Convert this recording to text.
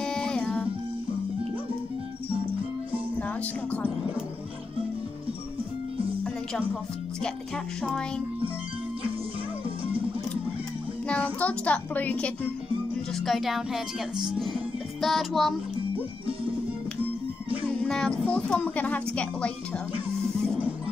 Yeah. No, I'm just going to climb up and then jump off to get the cat shine. Now dodge that blue kitten and just go down here to get the third one. Now the fourth one we're going to have to get later.